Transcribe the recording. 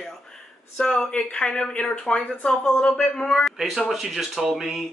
So it kind of intertwines itself a little bit more. Based on what you just told me,